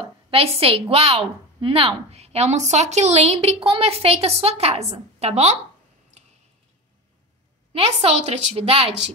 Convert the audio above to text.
Vai ser igual? Não. É uma só que lembre como é feita a sua casa, tá bom? Nessa outra atividade,